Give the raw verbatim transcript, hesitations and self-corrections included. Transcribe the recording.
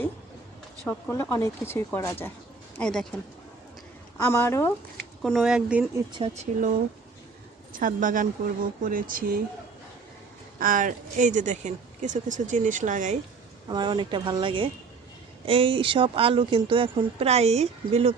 শখ করলে অনেক কিছুই করা যায়। এই দেখেন, আমারও কোনো একদিন ইচ্ছা ছিল ছাদ বাগান করব, করেছি। আর এই যে দেখেন, কিছু কিছু জিনিস লাগাই, আমার অনেকটা ভাল লাগে। এই সব আলু কিন্তু এখন প্রায়ই বিলুপ্ত।